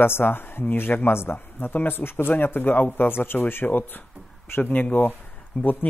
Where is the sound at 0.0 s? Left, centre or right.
Left.